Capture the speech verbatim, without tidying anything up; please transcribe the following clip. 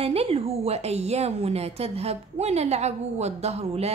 نلهو وأيامنا تذهب ونلعب والدهر لا.